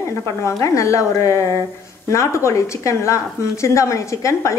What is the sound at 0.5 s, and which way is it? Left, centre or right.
A woman's voice, left.